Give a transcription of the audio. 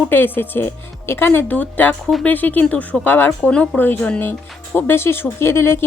ফুটে এসেছে। এখানে দুধটা খুব বেশি কিন্তু শুকাবার কোনো প্রয়োজন নেই। খুব বেশি শুকিয়ে দিলে।